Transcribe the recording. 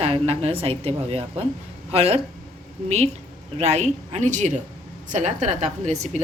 लागणारं साहित्य पाहूया आपण. हळद, मीठ, राई आणि जिरं. चला तर आता आपण रेसिपीला.